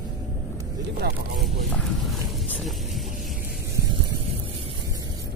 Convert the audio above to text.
Jadi berapa kalau gue ini?